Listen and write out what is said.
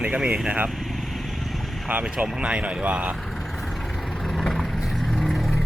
นี่ก็มีนะครับ พาไปชมข้างในหน่อยดีกว่า